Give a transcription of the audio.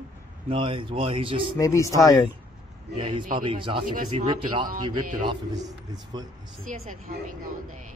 No, well, he's just... Maybe he's tired. Yeah, he's probably exhausted because he ripped it off. He ripped it off of his foot. Sia said helping all day.